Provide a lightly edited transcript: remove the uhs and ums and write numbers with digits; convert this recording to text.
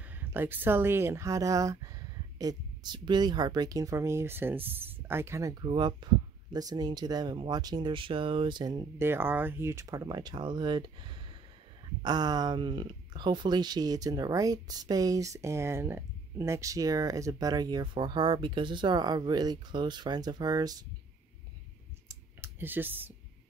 Like Sulli and Hara, it's really heartbreaking for me since I kind of grew up listening to them and watching their shows, and they are a huge part of my childhood. Hopefully she is in the right space and next year is a better year for her, because those are really close friends of hers. It's just